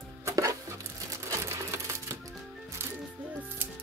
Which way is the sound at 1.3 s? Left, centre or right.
Right.